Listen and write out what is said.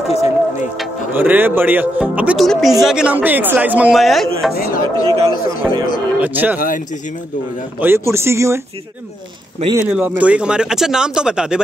नहीं। अरे बढ़िया। अबे तूने पिज्जा के नाम पे एक स्लाइस मंगवाया है? अच्छा। एनसीसी में 2000। और ये कुर्सी क्यों है? नहीं, ये ले लो आप। तो एक हमारे, अच्छा नाम तो बता दे।